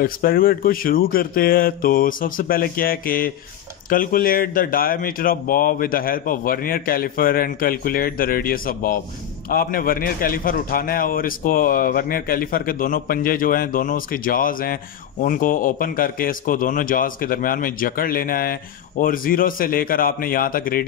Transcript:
Experiment को शुरू करते हैं। तो सबसे पहले क्या है कि calculate the diameter of bob with the help of vernier caliper and calculate the radius of bob। आपने वर्नियर कैलिपर उठाना है और इसको वर्नियर कैलिपर के दोनों पंजे जो हैं, दोनों उसके जॉज हैं, उनको ओपन करके इसको दोनों जॉज के दरमियान में जकड़ लेना है और 0 से लेकर आपने यहाँ तक।